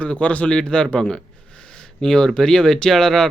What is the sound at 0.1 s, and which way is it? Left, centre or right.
Speech, left.